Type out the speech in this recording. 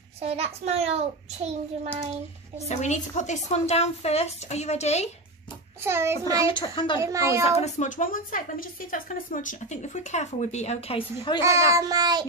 So that's my old change of mind. So we need to put this one down first. Are you ready? So is my... Hang on. Oh, is that going to smudge? One sec. Let me just see if that's going to smudge. I think if we're careful, we'll be okay. So if you hold it like that.